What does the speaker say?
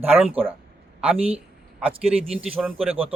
ধারণ করা। আমি আজকের এই দিনটি স্মরণ করে গত